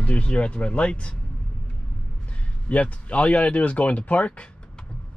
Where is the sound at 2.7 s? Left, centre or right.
Left.